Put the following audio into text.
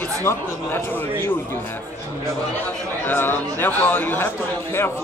It's not the natural view you have. Therefore, you have to be careful.